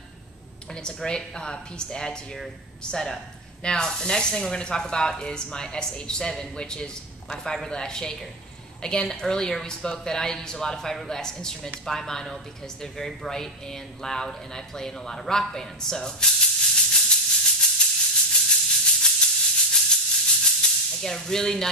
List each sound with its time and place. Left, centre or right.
0.8 s speech: centre
18.1 s maraca: centre